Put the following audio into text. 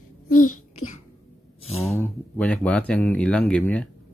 Nih. Oh, banyak banget yang hilang gamenya.